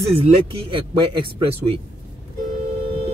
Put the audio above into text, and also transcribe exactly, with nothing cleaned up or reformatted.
This is Lekki Epe Expressway.